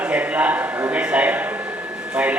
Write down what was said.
घेतला घुगे साहेब पहिला.